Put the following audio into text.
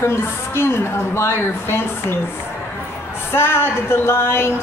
From the skin of wire fences. Sad the line.